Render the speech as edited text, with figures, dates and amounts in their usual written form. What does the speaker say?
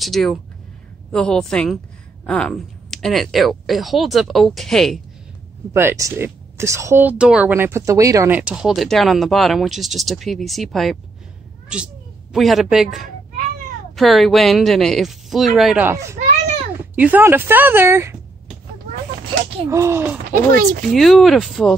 To do the whole thing, and it holds up okay, but this whole door, when I put the weight on it to hold it down on the bottom, which is just a PVC pipe, just we had a big prairie wind and it flew right off. You found a feather! Oh, it's beautiful.